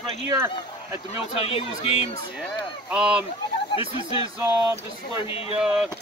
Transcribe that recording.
Right here at the Milltown Eagles games. Yeah. This is where he.